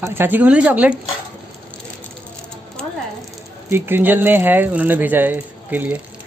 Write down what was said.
चाची को मिल गई चॉकलेट? कौन लाया? कि क्रिंजल ने है, उन्होंने भेजा है इसके लिए।